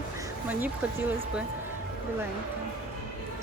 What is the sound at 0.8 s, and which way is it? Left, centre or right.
Speech, centre.